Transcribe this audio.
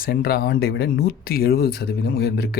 சென்ற ஆண்டை விட 170% உயர்ந்திருக்கு.